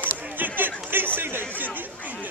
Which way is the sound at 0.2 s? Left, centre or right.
Right.